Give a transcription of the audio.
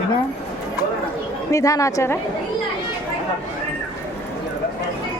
ನಿಧಾನ ಆಚಾರ.